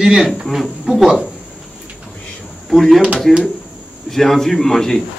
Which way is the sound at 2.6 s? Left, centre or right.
Centre.